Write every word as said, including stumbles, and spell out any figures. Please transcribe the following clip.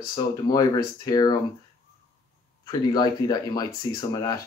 So De Moivre's theorem, pretty likely that you might see some of that.